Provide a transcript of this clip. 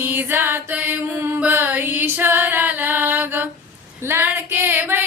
जातोय मुंबई शहराला ग. लाडके.